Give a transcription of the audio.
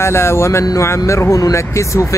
ومن نعمره ننكسه في.